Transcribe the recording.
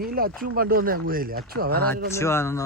ഇല്ല, അച്ചും പണ്ട് വന്ന ഗുഹയില്ലേ? അച്ചു. അച്ചു.